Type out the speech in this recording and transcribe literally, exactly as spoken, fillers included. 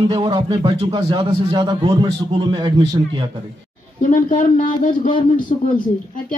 और अपने बच्चों का ज्यादा से ज्यादा गवर्नमेंट स्कूलों में एडमिशन किया करें। यमन करन नाद गवर्नमेंट स्कूल।